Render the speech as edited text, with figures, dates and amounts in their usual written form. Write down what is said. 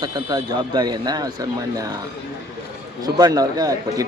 ತಕ್ಕಂಥ ಜವಾಬ್ದಾರಿಯನ್ನು ಸನ್ಮಾನ್ಯ ಸುಬ್ಬಣ್ಣವ್ರಿಗೆ ಕೊಟ್ಟಿದ್ದಾರೆ.